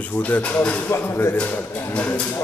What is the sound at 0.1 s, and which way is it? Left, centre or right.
Speech, centre.